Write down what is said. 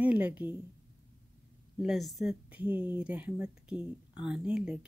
लगी, लज़्ज़त थी रहमत की आने लगी।